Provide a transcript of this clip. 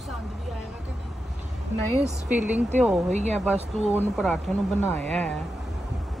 पसंद भी आएगा कि नहीं? नहीं, इस फीलिंग तो वही है, बस तू उन पराठे नु बनाया है।